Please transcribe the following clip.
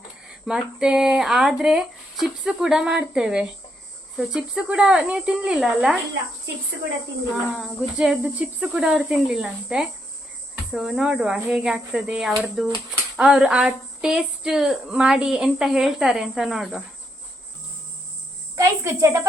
ಮತ್ತೆ ಆದ್ರೆ ಚಿಪ್ಸ್ ಕೂಡ ಮಾಡ್ತೇವೆ. ಸೊ ಚಿಪ್ಸ್ ಕೂಡ ನೀವು ತಿನ್ಲಿಲ್ಲ ಅಲ್ಲ? ಇಲ್ಲ, ಚಿಪ್ಸ್ ಕೂಡ ತಿಂದಿಲ್ಲ. ಗುಜ್ಜೆಯದ್ದು ಚಿಪ್ಸ್ ಕೂಡ ಅವ್ರು ತಿನ್ಲಿಲ್ಲ ಅಂತೆ. ಸೊ ನೋಡುವ ಹೇಗೆ ಆಗ್ತದೆ ಅವ್ರದ್ದು, ಅವರು ಆ ಟೇಸ್ಟ್ ಮಾಡಿ ಎಂತ ಹೇಳ್ತಾರೆ ಅಂತ ನೋಡುವ. ಗೈಸ್, ಗುಜ್ಜೆದ.